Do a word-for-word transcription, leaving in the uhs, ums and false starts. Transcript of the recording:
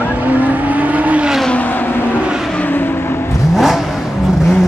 (no speech)